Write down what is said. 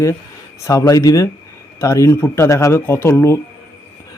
Supply দিবে, তার ইনপুটটা দেখাবে কত লো।